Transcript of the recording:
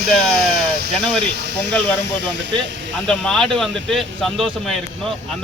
இந்த ஜனவரி பொங்கல் வரும்போது வந்துட்டு அந்த மாடு வந்துட்டு சந்தோஷமா இருக்கணும். அந்த